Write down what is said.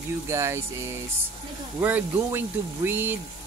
You guys is we're going to breed.